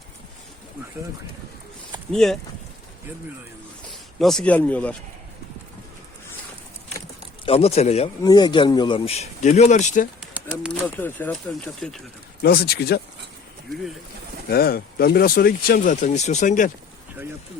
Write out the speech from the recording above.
Kuşlara kuş. Niye? Gelmiyorlar yanıma. Nasıl gelmiyorlar? Anlat hele ya. Niye gelmiyorlarmış? Geliyorlar işte. Ben bundan sonra Serhat'ların çatıya çıkacağım. Nasıl çıkacağım? Yürüyerek. He, ben biraz sonra gideceğim zaten. İstiyorsan gel. Çay yaptım.